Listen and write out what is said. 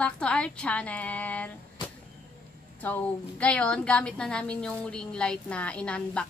Back to our channel. So, gayon, gamit na namin yung ring light na in-unbox.